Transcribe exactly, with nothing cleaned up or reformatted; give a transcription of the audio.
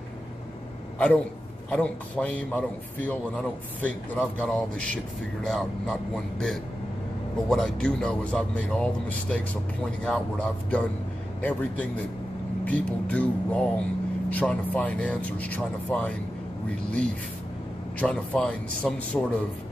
I don't I don't claim, I don't feel, and I don't think that I've got all this shit figured out, not one bit. But what I do know is I've made all the mistakes of pointing outward. I've done everything that people do wrong, trying to find answers, trying to find relief, trying to find some sort of